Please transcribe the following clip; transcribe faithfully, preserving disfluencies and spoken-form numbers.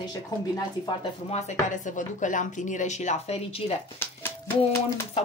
Niște combinații foarte frumoase care să vă ducă la împlinire și la fericire. Bun, sau